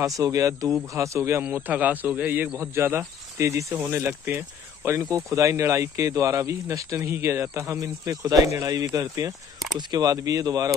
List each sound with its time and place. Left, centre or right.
0.2 s speech: right
1.7 s a man's voice: right
2.6 s speech: right
5.1 s speech: right
9.8 s speech: right